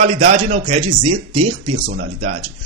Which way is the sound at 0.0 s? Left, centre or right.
Right.